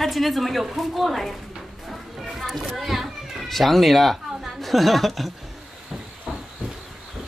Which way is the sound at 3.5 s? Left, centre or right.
Centre.